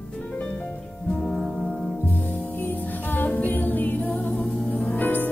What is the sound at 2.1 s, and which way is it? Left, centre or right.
Music, left.